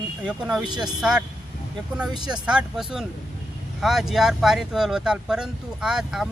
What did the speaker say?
1960पासून हा GR पारित होता, परंतु आज.